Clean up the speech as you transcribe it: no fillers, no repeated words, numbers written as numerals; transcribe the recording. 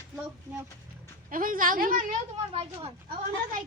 লও, নেও। এখন যাও। নেও, নেও তোমার বাইক ওখান। আমরা যাই।